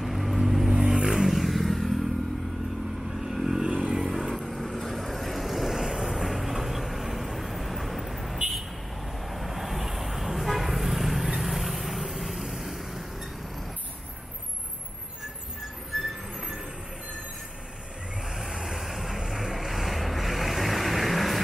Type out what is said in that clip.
(no speech)